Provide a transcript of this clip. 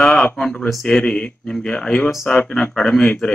ಅಕೌಂಟ್ಗಳು ಸೇರಿ ನಿಮ್ಗೆ 50,000ಕ್ಕಿಂತ ಕಡಿಮೆ ಇದ್ರೆ.